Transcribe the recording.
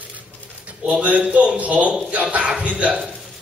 我们共同要打拼的。